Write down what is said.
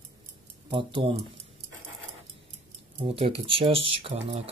Потом вот эта чашечка, она